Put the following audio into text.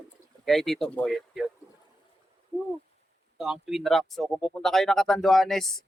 Kay Tito Boyet yun. Ito ang Twin Rock. So kung pupunta kayo ng Catanduanes,